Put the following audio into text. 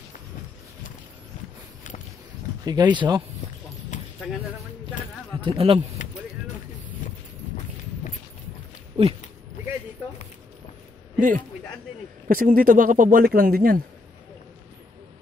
Okay guys, oh. Tanga na naman yung daan ha. Natin alam. Balik na naman. Uy. Hindi kayo dito? Hindi. May daan din eh. Kasi kung dito baka pabalik lang din yan.